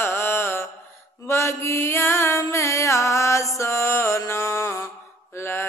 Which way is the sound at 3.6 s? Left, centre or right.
Left.